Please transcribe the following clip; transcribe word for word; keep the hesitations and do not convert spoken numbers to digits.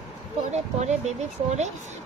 পরে পরে বেবি পরে।